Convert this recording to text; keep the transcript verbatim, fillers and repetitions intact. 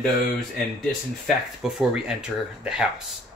Windows and disinfect before we enter the house.